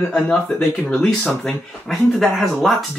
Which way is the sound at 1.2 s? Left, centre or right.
Centre.